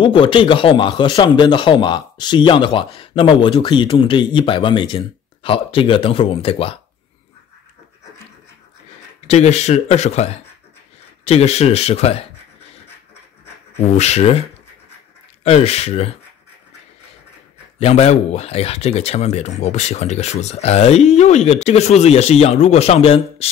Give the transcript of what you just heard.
如果这个号码和上边的号码是一样的话，那么我就可以中这100万美金。好，这个等会儿我们再刮。这个是20块，这个是10块，50、20、250。哎呀，这个千万别中，我不喜欢这个数字。哎呦，一个这个数字也是一样，如果上边。